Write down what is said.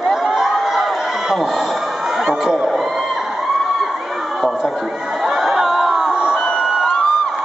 Oh, okay. Oh, thank you.